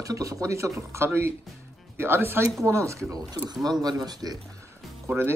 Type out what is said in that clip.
ちょっとそこにちょっと軽い、いや、あれ最高なんですけど、ちょっと不満がありまして、これね。